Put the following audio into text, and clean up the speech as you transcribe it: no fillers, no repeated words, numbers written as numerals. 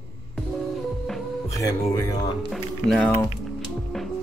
Okay, moving on. No.